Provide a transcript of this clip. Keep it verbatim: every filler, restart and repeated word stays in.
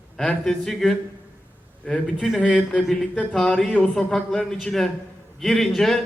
Ertesi gün e, bütün heyetle birlikte tarihi o sokakların içine girince.